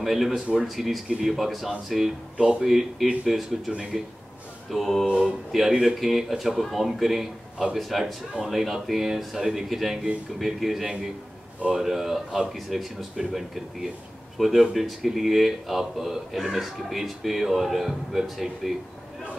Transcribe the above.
हम LMS world series के लिए पाकिस्तान से टॉप 8 प्लेयर्स को चुनेंगे, तो तैयारी रखें, अच्छा परफॉर्म करें। आपके स्टैट्स ऑनलाइन आते हैं, सारे देखे जाएंगे, कंपेयर किए जाएंगे और आपकी सिलेक्शन उस पर डिपेंड करती है। फर्दर अपडेट्स के लिए आप LMS के पेज पे और वेबसाइट पे।